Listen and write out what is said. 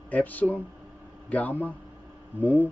Epsilon, gamma, mu.